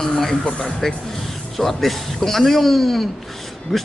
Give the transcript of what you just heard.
Mga importante. So at least kung ano yung gusto.